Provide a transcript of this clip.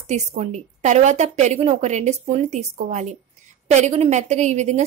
తీసుకోండి. తర్వాత పెరుగును ఒక 2 స్పూన్లు తీసుకోవాలి. పెరుగును మెత్తగా ఈ విధంగా